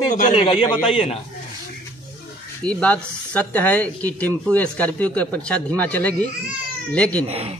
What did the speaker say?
चलेगा, ये बताइए ना। ये बात सत्य है कि टेम्पू स्कॉर्पियो की अपेक्षा धीमा चलेगी, लेकिन।